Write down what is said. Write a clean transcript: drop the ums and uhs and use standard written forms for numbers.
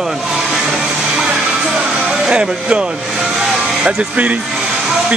Hammer's done. That's it, Speedy.